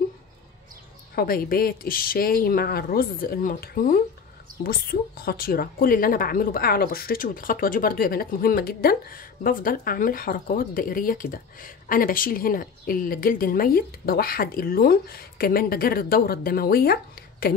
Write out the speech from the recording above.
حبيبات الشاي مع الرز المطحون، بصوا خطيرة. كل اللي أنا بعمله بقى على بشرتي، والخطوة دي برضو يا بنات مهمة جدا، بفضل اعمل حركات دائريه كده. أنا بشيل هنا الجلد الميت، بوحد اللون، كمان بجري الدورة الدموية. كمان.